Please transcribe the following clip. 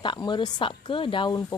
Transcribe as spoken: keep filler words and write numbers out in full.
Tak meresap ke daun.